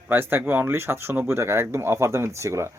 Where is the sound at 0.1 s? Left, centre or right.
Right.